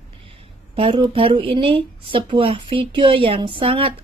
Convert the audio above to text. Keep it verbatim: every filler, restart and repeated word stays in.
Baru-baru ini sebuah video yang sangat